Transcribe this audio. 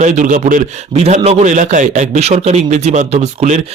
দুর্গাপুরের বিধাননগর এলাকায় এক বেসরকারি ইংরেজি মাধ্যম স্কুলের